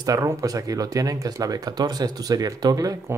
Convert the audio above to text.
Esta ROM, pues aquí lo tienen, que es la B14, esto sería el toggle.